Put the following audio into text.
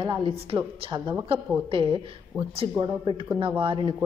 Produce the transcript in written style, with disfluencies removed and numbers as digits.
ఆ లిస్ట్లో చదవకపోతే వచ్చి గొడవ పెట్టుకున్న వారిని కూడా.